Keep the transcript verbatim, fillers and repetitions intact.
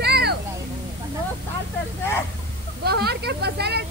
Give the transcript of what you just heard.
No está el tercero. Mejor que pasar el